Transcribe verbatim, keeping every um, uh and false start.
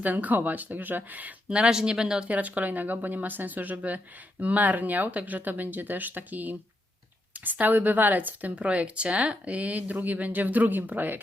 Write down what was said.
Zdenkować. Także na razie nie będę otwierać kolejnego, bo nie ma sensu, żeby marniał. Także to będzie też taki stały bywalec w tym projekcie i drugi będzie w drugim projekcie.